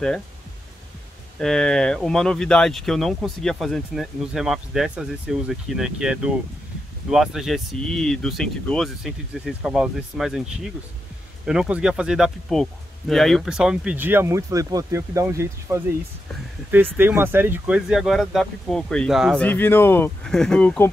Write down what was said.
Até. Uma novidade que eu não conseguia fazer antes, né, nos remaps dessas ECUs aqui, né, que é do Astra GSI, do 112, 116 cavalos, desses mais antigos, eu não conseguia fazer dar pipoco. E aí o pessoal me pedia muito, falei, pô, tenho que dar um jeito de fazer isso. Testei uma série de coisas e agora dá pipoco aí. Inclusive no